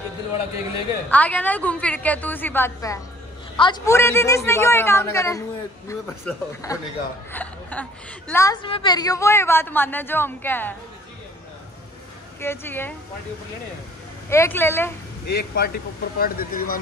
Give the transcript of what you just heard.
दिल वाला केक ले गए। आ गया ना घूम फिर के तू उसी बात पे। आज पूरे दिन इसने क्यों ये काम करे? लास्ट में फिर यो वो ही बात मानना जो हम क्या है। क्या चाहिए? पार्टी ऊपर लेने हैं। एक ले ले। एक पार्टी ऊपर पार्ट देते।